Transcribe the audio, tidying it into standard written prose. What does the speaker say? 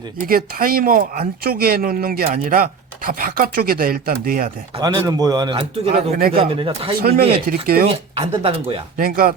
이게 타이머 안쪽에 놓는 게 아니라 다 바깥쪽에다 일단 넣어야 돼. 안에는 뭐예요? 안에는? 안쪽에다 놓게 그러니까 되면은 타이밍이 설명해 드릴게요. 작동이 안 된다는 거야. 그러니까.